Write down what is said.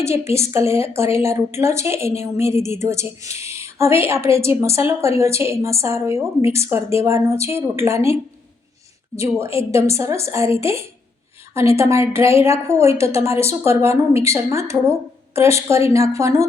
જે પીસ કરેલા રોટલો છે એને ઉમેરી દીધો છે. હવે આપણે જે મસાલો કર્યો છે એમાં સારો એવો મિક્સ કરી દેવાનો છે રોટલાને. જુઓ, એકદમ સરસ આ રીતે. અને તમારે ડ્રાય રાખવું હોય તો તમારે શું કરવાનું, મિક્સરમાં થોડું ક્રશ કરી નાખવાનું.